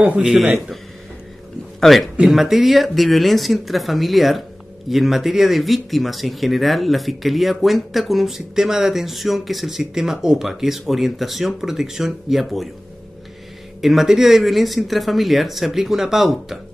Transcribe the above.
¿Cómo funciona esto? A ver, en materia de violencia intrafamiliar y en materia de víctimas en general, la Fiscalía cuenta con un sistema de atención que es el sistema OPA, que es Orientación, Protección y Apoyo. En materia de violencia intrafamiliar se aplica una pauta.